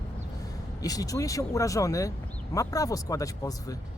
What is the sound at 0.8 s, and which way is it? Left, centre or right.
Speech, centre.